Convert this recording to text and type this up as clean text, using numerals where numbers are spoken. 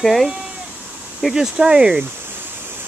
Okay? You're just tired.